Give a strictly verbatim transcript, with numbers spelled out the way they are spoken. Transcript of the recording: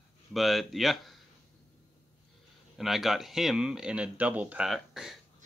But yeah. And I got him in a double pack.